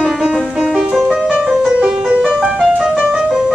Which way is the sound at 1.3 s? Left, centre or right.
Centre.